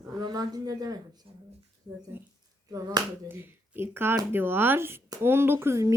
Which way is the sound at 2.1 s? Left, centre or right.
Right.